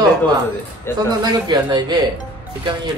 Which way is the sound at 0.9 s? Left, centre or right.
Centre.